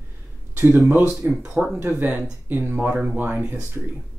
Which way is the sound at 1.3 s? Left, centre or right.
Centre.